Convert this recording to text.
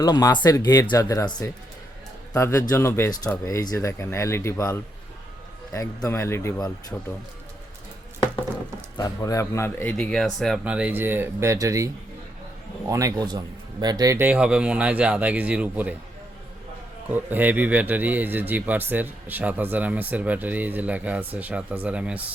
হলো মাছের ঘের যাদের আছে তাদের জন্য বেস্ট হবে। এই যে দেখেন এলইডি বাল্ব, একদম এলইডি বাল্ব ছোট। তারপরে আপনার এইদিকে আছে আপনার এই যে ব্যাটারি, অনেক ওজন, ব্যাটারিটাই হবে মনে হয় যে আধা কেজির উপরে, হেভি ব্যাটারি। এই যে জিপার্সের 7000 এমএসের ব্যাটারি, এই যে লেখা আছে 7000 এমএস।